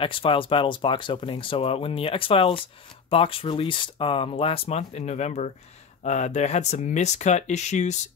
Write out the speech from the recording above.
X-Files Battles box opening. So when the X-Files box released last month in November, there had some miscut issues.